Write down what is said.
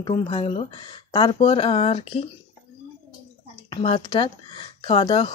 টুম ভাঙলো। তারপর আর কি ভাত টাত খাওয়া দাওয়া।